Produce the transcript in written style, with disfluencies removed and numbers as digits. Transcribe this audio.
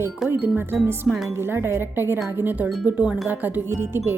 ಬೇಕು, ಇದನ್ನು ಮಾತ್ರ ಮಿಸ್ ಮಾಡೋಂಗಿಲ್ಲ. ಡೈರೆಕ್ಟಾಗಿ ರಾಗಿನ ತೊಳೆದ್ಬಿಟ್ಟು ಒಣಗಾಕೋದು ಈ ರೀತಿ ಬೇಡ.